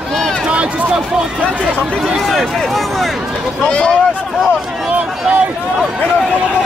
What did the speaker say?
Guys, just go forward. Go forward, support. Go.